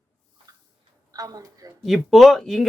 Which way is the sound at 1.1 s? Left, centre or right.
Right.